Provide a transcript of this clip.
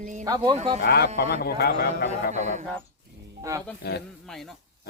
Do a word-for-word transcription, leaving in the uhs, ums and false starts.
ครับผมขอบ ครับขอบคุณมากครับผมครับครับครับครับครับครับ ครับ เราต้องเขียนใหม่เนาะ